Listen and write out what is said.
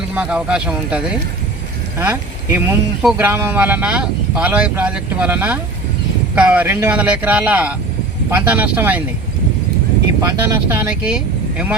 మాకు అవకాశం ఉంటుంది. ఈ ముంపు గ్రామం వలన, పాల్వాయి ప్రాజెక్టు వలన ఒక 200 ఎకరాల పంట నష్టం అయింది. ఈ పంట నష్టానికి